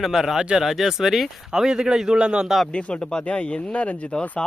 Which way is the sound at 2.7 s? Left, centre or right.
Left.